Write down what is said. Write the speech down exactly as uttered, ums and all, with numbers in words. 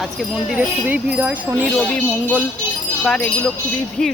আজকে মন্দিরে খুবই ভিড় হয়, শনি রবি মঙ্গলবার এগুলো খুবই ভিড়।